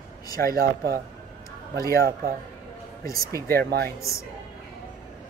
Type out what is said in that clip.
Shaila Appa, Malia Appa will speak their minds.